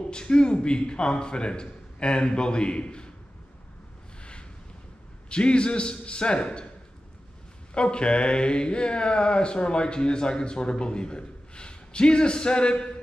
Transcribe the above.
To be confident and believe. Jesus said it. Okay, yeah, I sort of like Jesus. I can sort of believe it. Jesus said it.